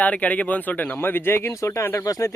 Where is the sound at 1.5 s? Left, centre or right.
Left.